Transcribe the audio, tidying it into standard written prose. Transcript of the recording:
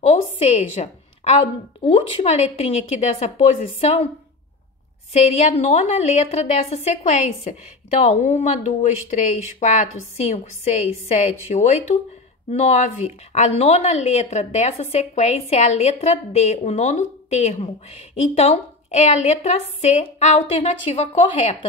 Ou seja, a última letrinha aqui dessa posição seria a nona letra dessa sequência. Então, ó, 1, 2, 3, 4, 5, 6, 7, 8, 9. A nona letra dessa sequência é a letra D, o nono termo. Então, é a letra C a alternativa correta.